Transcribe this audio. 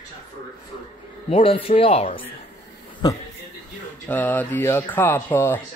More than 3 hours. The cup.